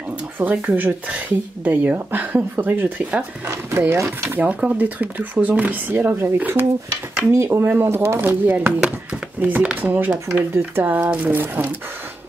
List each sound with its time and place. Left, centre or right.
0.4 s speech: right
3.9 s speech: right
4.4 s speech: centre